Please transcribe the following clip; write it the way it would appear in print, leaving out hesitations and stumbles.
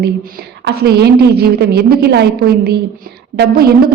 అసలు ఏంటి ఈ జీవితం, ఎందుకు ఇలా అయిపోయింది, డబ్బు ఎందుకు?